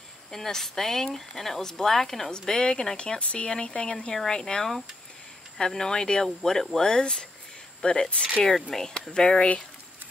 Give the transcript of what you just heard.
In this thing, and it was black and it was big, and I can't see anything in here right now. I have no idea what it was, but it scared me very.